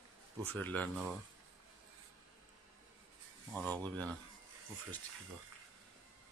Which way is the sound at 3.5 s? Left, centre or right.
Centre.